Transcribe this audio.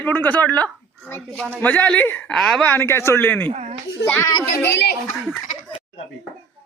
पकडून कसं वाटलं? मजा आली? आबा आणि कॅच सोडली यांनी.